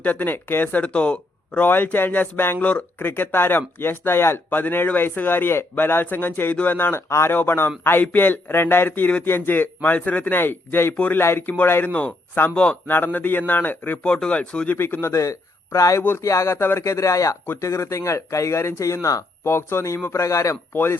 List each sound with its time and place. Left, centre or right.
0.0 s speech: left
11.2 s speech: left
14.0 s speech: centre
14.7 s speech: left
15.0 s speech: left
16.0 s speech: left
16.2 s a man's voice: left
16.6 s a man's voice: left
20.7 s speech: left